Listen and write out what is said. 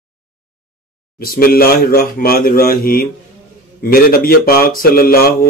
बिस्मिल्लाहिर्रहमानिर्रहीम। मेरे नबी पाक सल्लल्लाहु।